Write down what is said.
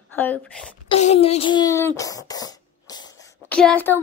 Hope in the just a.